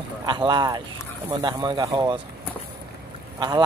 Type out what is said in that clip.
As lajes, tamanho das mangas rosa. As